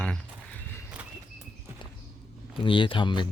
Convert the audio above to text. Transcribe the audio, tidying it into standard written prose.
ตรงนี้ทำเป็น